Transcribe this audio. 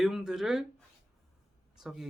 내용들을 저기.